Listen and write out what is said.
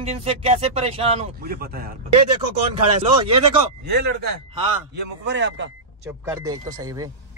दिन से कैसे परेशान हूँ। मुझे पता है यार। ये देखो कौन खड़ा है, लो ये देखो, ये लड़का है। हाँ। ये मुखबर है आपका। चुप कर, देख तो सही बे।